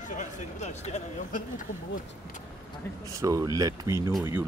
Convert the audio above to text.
So let me know you